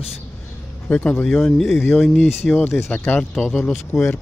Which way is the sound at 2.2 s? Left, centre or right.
Left.